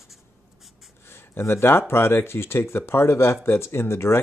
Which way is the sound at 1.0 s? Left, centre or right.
Left.